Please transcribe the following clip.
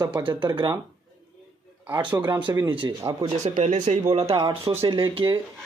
75 ग्राम, 800 ग्राम से भी नीचे। आपको जैसे पहले से ही बोला था 800 से लेके